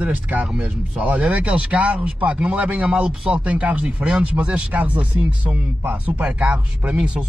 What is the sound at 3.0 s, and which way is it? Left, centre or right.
Speech, right.